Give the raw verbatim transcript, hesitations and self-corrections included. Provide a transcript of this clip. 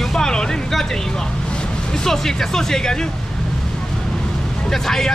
羊肉咯，你毋敢食羊哦？你素食食素食个就，食菜。